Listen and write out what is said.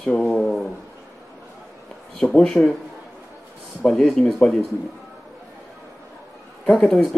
Все больше с болезнями, с болезнями. Как этого избежать?